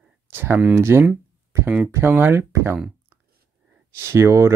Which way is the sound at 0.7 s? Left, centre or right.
Right.